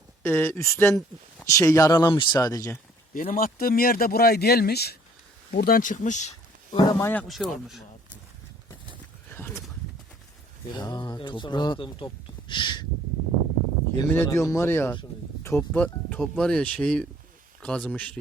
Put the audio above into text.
Üstten şey yaralamış sadece. Benim attığım yerde burayı delmiş. Buradan çıkmış. Öyle manyak bir şey olmuş. Ya En son toprağı attığım toptu. Yemin ediyorum var ya, top var ya şeyi kazımıştı.